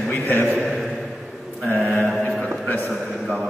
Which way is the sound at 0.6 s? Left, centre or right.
Centre.